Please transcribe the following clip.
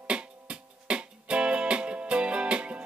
(no speech)